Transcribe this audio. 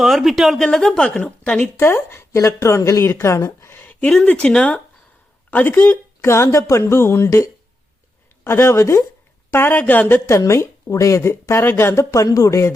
ஆர்பிட்டால்களில் தான் பார்க்கணும் தனித்த எலக்ட்ரான்கள் இருக்கான்னு. இருந்துச்சுன்னா அதுக்கு காந்த பண்பு உண்டு, அதாவது பாராகாந்த தன்மை உடையது, பாராகாந்த பண்பு உடையது.